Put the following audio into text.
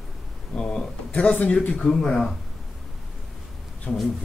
대각선 이렇게 그은 거야. 잠깐만, 이거.